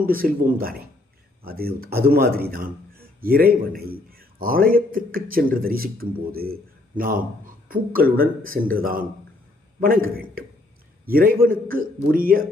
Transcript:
கொண்டு செல்வோம் தானே. அது மாதிரி தான் இறைவனை ஆலயத்துக்கு சென்று தரிசிக்கும் போது நாம் பூக்களுடன் சென்றுதான் வணங்க வேண்டும். இறைவனுக்கு உரிய